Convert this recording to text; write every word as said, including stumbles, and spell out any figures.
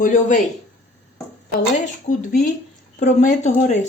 Польовий. Лишку дві промитого рису.